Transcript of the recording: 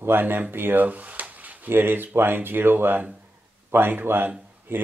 1 ampere, here is 0.01, 0.1, here.